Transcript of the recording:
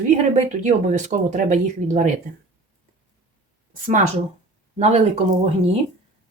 Гриби, тоді обов'язково треба їх відварити. Смажу на великому вогні.